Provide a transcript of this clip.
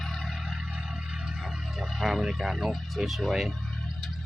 ครับจับภาพบรรยากาศนกสวยๆ